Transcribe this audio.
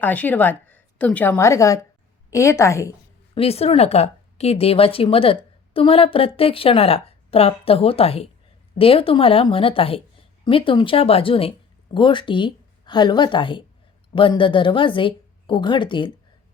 आशीर्वाद तुमच्या मार्गात येत आहे. विसरू नका की देवाची मदत तुम्हाला प्रत्येक क्षणाला प्राप्त होत आहे. देव तुम्हाला म्हणत आहे, मी तुमच्या बाजूने गोष्टी हलवत आहे. बंद दरवाजे उघडतील.